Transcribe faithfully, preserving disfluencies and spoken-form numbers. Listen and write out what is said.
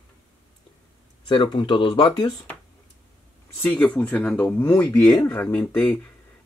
cero punto dos vatios. Sigue funcionando muy bien, realmente.